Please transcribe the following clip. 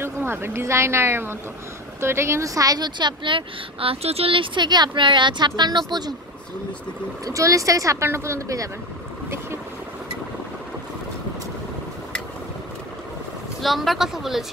এরকম হবে ডিজাইনারের মতো। তো এটা কিন্তু সাইজ হচ্ছে আপনার 44 থেকে আপনার 56 পর্যন্ত, 40 থেকে 56 পর্যন্ত পেয়ে যাবেন। দেখি লম্বার কথা বলেছি।